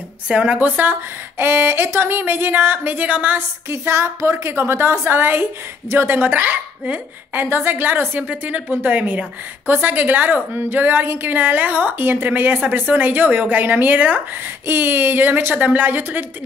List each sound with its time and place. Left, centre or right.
0.3 s a woman's voice: centre
3.3 s a woman's voice: right
8.2 s a woman's voice: right